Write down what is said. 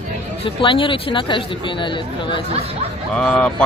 Вы планируете на каждой биеннале проводить?